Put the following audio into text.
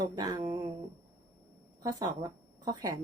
ตรงกลาง ข้อศอกและข้อแขน